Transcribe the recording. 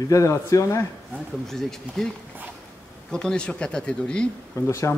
L'idea dell'azione, Hein, comme je vous ai expliqué, quand on est sur Katate Dori, quando siamo